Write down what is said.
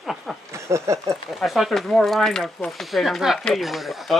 I thought there was more line I was supposed to say, and I'm going to kill you with it.